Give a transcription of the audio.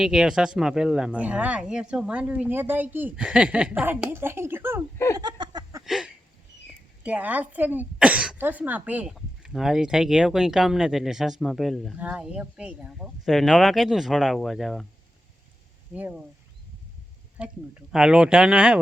કે ચશ્મા પહેલા મારે. હા, એ શું માંડવી નેદાઈ ગઈ, નેદાઈ ગયું તે આજ છે ને ચશ્મા પહેર્યા. હાજી થઈ ગઈ, એવું કઈ કામ નથી એટલે ચશ્મા પહેલા. હા, એ પહેર્યા હો. તો નવા કીધું છોડાવવા જવા. એવો હચમુટું. આ લોટાના હે.